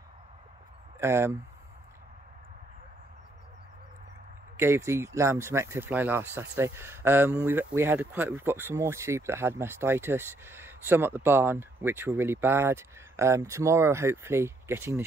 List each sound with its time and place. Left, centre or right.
0.9 s speech: centre
4.6 s speech: centre